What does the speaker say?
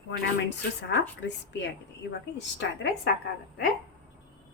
ಒಣಮೆಣಸು ಸಹ ಕ್ರಿಸ್ಪಿಯಾಗಿದೆ. ಇವಾಗ ಇಷ್ಟಾದರೆ ಸಾಕಾಗುತ್ತೆ.